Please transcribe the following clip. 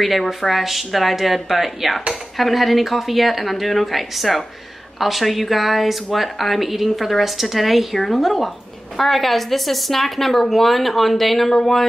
3-day refresh that I did, but yeah, haven't had any coffee yet and I'm doing okay. So I'll show you guys what I'm eating for the rest of today here in a little while. All right guys, this is snack number 1 on day number 1.